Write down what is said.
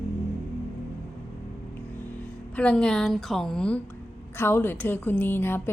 พลังงานของเขาหรือเธอคนนี้นะเป็